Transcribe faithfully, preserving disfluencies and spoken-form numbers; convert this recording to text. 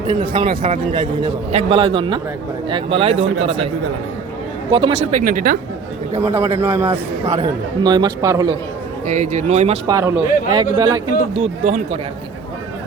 সামনে সারাদিন গায়ে দিই না বাবা। এক বেলায় দহন না? এক বেলায় দহন করা যায়। দুই বেলা। কত মাসের প্রেগনেন্ট এটা? এটা মোটামুটি নয় মাস পার হলো। নয় মাস পার হলো। এই যে নয় মাস পার হলো, এক বেলায় কিন্তু দুধ দহন করে আর কি।